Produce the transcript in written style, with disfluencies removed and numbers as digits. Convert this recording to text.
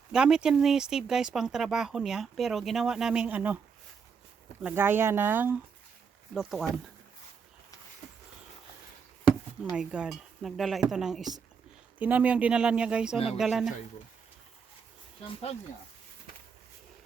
Gamit yan ni Steve, guys, pang trabaho niya. Pero ginawa naming ano, lagayan ng lutuan. Oh my God. Nagdala ito ng is. Tingnan mo yung dinala niya, guys. Oh, nagdala na. Champagne.